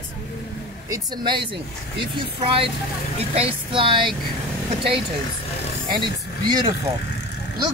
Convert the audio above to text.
It's amazing. If you fry it, it tastes like potatoes and it's beautiful. Look.